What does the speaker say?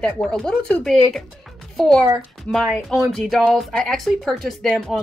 That were a little too big for my OMGDolls. I actually purchased them